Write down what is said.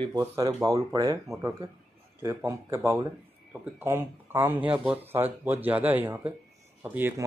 बहुत सारे बाउल पड़े हैं मोटर के, जो ये पंप के बाउल है। तो अभी काम यहाँ बहुत ज़्यादा है यहाँ पे। अभी एक।